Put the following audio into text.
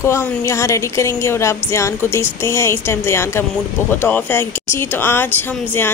को हम यहाँ रेडी करेंगे और आप ज़ियान को देख सकते हैं। इस टाइम ज़ियान का मूड बहुत ऑफ है जी। तो आज हम ज़ियान।